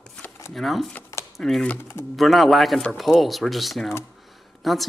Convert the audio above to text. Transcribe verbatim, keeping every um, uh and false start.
You know? I mean, we're not lacking for pulls. We're just, you know, not seeing.